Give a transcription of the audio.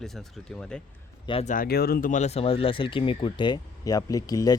संस्कृतीमध्ये या जागेवरून तुम्हाला समजलं असेल की मी कुठे. ही आपली किल्ल्याची.